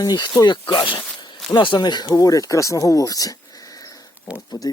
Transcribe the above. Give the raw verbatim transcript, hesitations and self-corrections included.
Ніхто як каже. У нас на них говорять красноголовці. От, подивіться.